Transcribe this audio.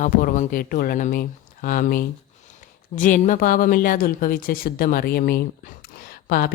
പൂർവം കേട്ടുകൊള്ളണമേ. ആമേൻ. ജന്മപാപമില്ലാതെ ഉത്ഭവിച്ച ശുദ്ധമറിയമേ, പാപി.